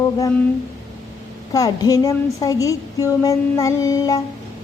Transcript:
കഠിനം സഹിക്കുമെന്നല്ല.